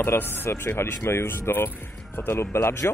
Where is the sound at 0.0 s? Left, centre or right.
Left.